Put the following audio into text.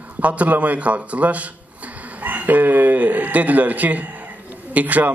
Hatırlamaya kalktılar. Dediler ki ikram.